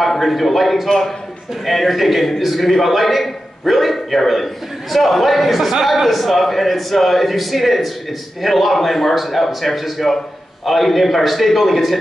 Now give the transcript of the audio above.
We're going to do a lightning talk, and you're thinking, is this going to be about lightning? Really? Yeah, really. So lightning is this fabulous stuff, and it's if you've seen it, it's hit a lot of landmarks out in San Francisco. Even the Empire State Building gets hit.